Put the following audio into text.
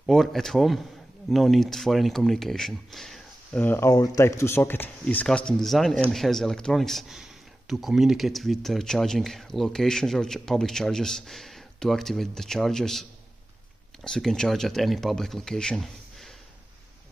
Or at home, no need for any communication. Our Type 2 socket is custom designed and has electronics to communicate with charging locations or public chargers to activate the chargers, so you can charge at any public location.